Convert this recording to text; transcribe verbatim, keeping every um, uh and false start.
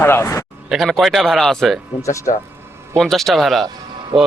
ভেড়া আছে এখানে? কয়টা ভেড়া আছে? পঞ্চাশটা। পঞ্চাশটা ভেড়া। ও।